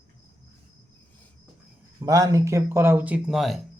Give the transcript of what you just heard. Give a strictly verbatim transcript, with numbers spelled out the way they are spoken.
বা নিক্ষেপ করা উচিত নয়।